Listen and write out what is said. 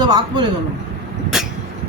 ভাত পড়ে গেল।